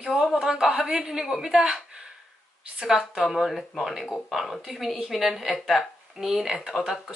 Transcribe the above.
Joo, mä otan kahvin, niinku mitä? Sitten se katsoo mua, että mä oon niinku maailman tyhmin ihminen, että niin, että otatko.